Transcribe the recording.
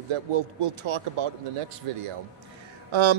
That we'll talk about in the next video.